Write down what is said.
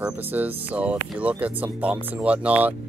Purposes. So if you look at some bumps and whatnot,